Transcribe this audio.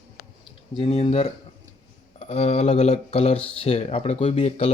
જેની અંદર અલગ અલગ કલર્સ છે. આપણે કોઈ બી એક કલર.